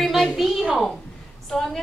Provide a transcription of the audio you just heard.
My bee home. So I'm going.